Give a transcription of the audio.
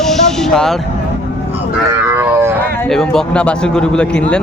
ষাঁড় এবং বকনা বাছুর গরুগুলো কিনলেন।